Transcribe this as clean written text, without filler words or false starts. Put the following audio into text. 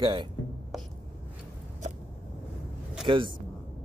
Okay. Because